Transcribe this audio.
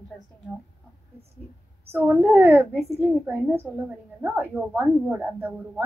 Interesting, obviously. So வந்து basically இப்போ என்ன சொல்ல வரீங்கன்னா, your one word, அந்த ஒரு.